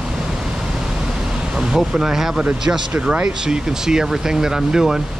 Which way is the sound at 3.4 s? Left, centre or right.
Centre.